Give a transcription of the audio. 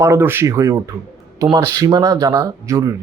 পারদর্শী হয়ে ওঠো। তোমার সীমানা জানা জরুরি।